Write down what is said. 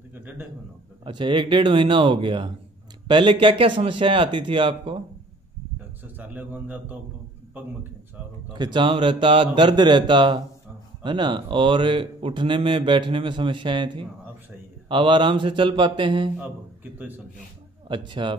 1.5 महीना। अच्छा, 1-1.5 महीना हो गया। पहले क्या क्या समस्याएं आती थी आपको? ढंग से चाले कौन जा तो पग में खिंचाव रहता। खिंचाव रहता, दर्द रहता है ना, और उठने में बैठने में समस्याएं थी। हाँ, अब सही है। अब आराम से चल पाते हैं? अब कितना ही चल जाऊँ। अच्छा।